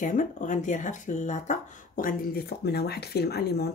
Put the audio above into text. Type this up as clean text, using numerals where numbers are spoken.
كامل، وغنديرها في اللاطه وغندير فوق منها واحد ال film alimentaire.